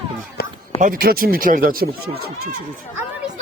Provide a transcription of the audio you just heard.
Hadi kaçın bir kere daha çabuk çabuk çabuk çabuk. Ama biz